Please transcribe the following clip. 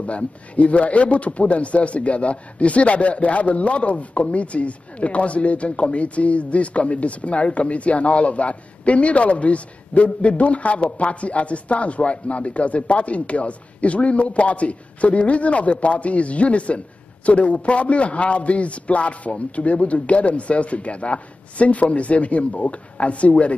Them. If they are able to put themselves together, you see that they have a lot of committees, the conciliating committees, this committee, disciplinary committee, and all of that. They need all of this. They don't have a party as it stands right now, because a party in chaos is really no party. So the reason of the party is unison. So they will probably have this platform to be able to get themselves together, sing from the same hymn book, and see where they